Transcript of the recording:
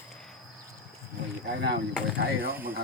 บ่สิไถนาอยู่บ่ไถเนาะมัน